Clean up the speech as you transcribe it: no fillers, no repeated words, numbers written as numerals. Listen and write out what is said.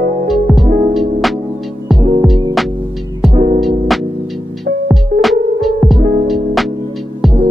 (no speech)